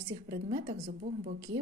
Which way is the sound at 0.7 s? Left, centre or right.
Right.